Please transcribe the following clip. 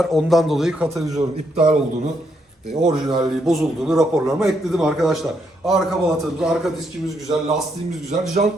Ondan dolayı katalizörün iptal olduğunu, orijinalliği bozulduğunu raporlarıma ekledim arkadaşlar. Arka balatamız, arka diskimiz güzel, lastiğimiz güzel. Jant.